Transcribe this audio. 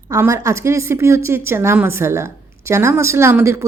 আমার আজকের রেসিপি হচ্ছে চানা মশলা। চানা মশলা আমাদের।